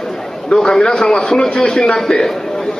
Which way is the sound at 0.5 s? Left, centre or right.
Centre.